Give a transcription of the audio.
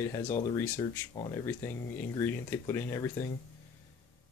It has all the research on everything, ingredient they put in everything.